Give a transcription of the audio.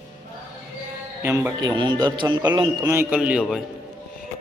એમ બાકી હું દર્શન કરી લઉં ને તમે કરી લ્યો ભાઈ.